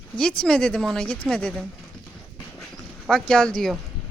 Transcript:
Gitme dedim ona, gitme dedim. Bak gel diyor.